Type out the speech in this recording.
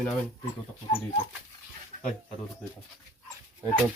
Namin, tututok ko dito. Ay, patutok dito. Ito.